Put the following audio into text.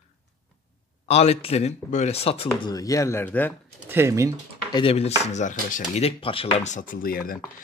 Aletlerin böyle satıldığı yerlerden temin edebilirsiniz arkadaşlar. Yedek parçaların satıldığı yerden.